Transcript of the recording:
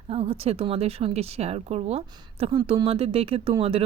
হচ্ছে তোমাদের সঙ্গে শেয়ার করব। তখন তোমাদের দেখে তোমাদেরও।